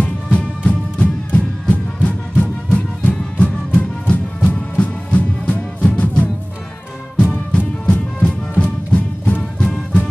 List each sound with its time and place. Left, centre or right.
0.0 s music: left